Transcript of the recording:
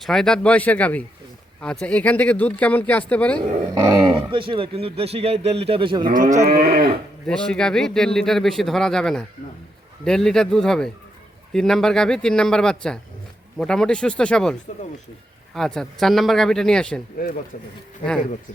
6 দাঁত বয়সের গাভী। আচ্ছা, এখান থেকে দুধ কেমন কি আসতে পারে? দুধ বেশি হবে, কিন্তু দেশি গাই 1.5 লিটার বেশি হবে না, চচ্চার। দেশি গাভী 1.5 লিটার বেশি ধরা যাবে না, 1.5 লিটার দুধ হবে। 3 নাম্বার গাভী, 3 নাম্বার বাচ্চা, মোটামুটি সুস্থ সবল। অবশ্যই। আচ্ছা, 4 নাম্বার গাভীটা নিয়ে আসেন। এই বাচ্চা দেখেন। হ্যাঁ। একের বাচ্চা।